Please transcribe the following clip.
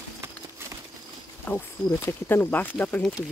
Ao furo. Esse aqui tá no baixo, dá pra gente ver.